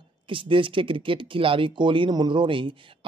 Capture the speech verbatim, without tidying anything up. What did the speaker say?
किस देश के क्रिकेट खिलाड़ी कोलिन मुनरो ने?